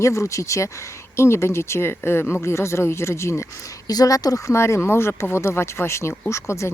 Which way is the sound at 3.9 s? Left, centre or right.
Left.